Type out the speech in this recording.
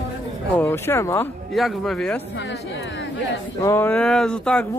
O, siema. Jak w mewie jest? O Jezu, tak.